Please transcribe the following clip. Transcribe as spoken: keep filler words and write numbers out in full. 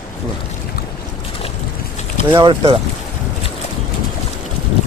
എന്നാ ഞാൻ അവിടെ ഇട്ടുതരാം.